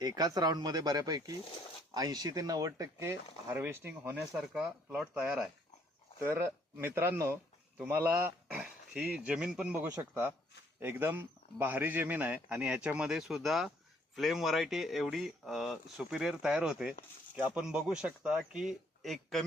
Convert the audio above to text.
एकाच राऊंडमध्ये बऱ्यापैकी 80 ते 90% हार्वेस्टिंग होण्यासारखा प्लॉट तयार आहे. तर मित्रांनो, तुम्हाला ही जमीन पण बघू शकता, एकदम भारी जमीन आहे आणि ह्याच्यामध्ये सुद्धा फ्लेम व्हरायटी एवढी सुपिरियर तयार होते की आपण बघू शकता की एक कमी.